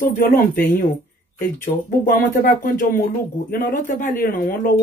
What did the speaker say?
Tóbi Ọlọ́run bẹ̀yìn o, ẹ jọ̀ọ́, gbogbo àwọn tẹ́ bá pọ́njọ́ ọmọ ológo, ìrànlọ́wọ́ tẹ́ bá lè ràn wọ́n lọ́wọ́.